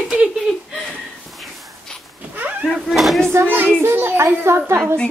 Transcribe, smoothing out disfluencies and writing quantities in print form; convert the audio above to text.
Good for you, For some reason, I thought that was